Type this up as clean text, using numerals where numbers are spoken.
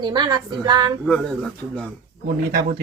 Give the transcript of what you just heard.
นี่มาหลักสิบล่าง มาเลขหลักสิบล่าง งวดนี้ถ้าพูด